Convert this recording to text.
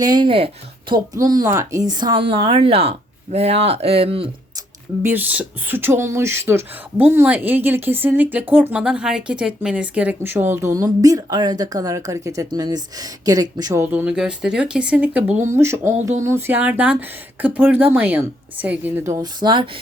Aileyle, toplumla, insanlarla veya bir suç olmuştur. Bununla ilgili kesinlikle korkmadan hareket etmeniz gerekmiş olduğunu, bir arada kalarak hareket etmeniz gerekmiş olduğunu gösteriyor. Kesinlikle bulunmuş olduğunuz yerden kıpırdamayın sevgili dostlar.